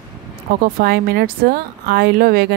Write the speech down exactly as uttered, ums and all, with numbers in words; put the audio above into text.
ఒక five minutes ఆయిల్లో వేగ.